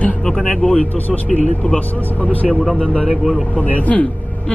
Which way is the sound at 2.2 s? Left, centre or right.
Left.